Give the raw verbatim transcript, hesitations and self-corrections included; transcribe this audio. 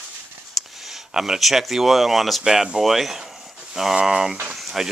I'm gonna check the oil on this bad boy. Um, I just